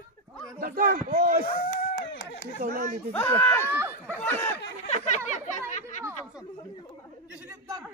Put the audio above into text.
Datang.